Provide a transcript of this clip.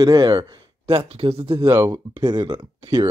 Air. That's because this is how pin and pure.